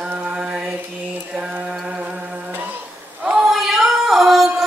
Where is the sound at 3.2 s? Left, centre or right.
Centre.